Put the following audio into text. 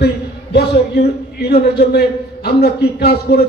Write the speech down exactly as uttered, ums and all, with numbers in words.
দশ ইউনিয়নের জন্য আমরা কি কাজ করে।